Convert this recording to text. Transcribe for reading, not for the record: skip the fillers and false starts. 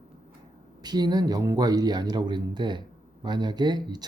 P는 0과 1이 아니라고 그랬는데 만약에 이